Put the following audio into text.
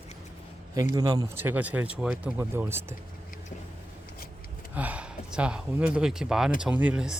앵두나무 제가 제일 좋아했던 건데 어렸을 때. 자, 오늘도 이렇게 많은 정리를 했습니다.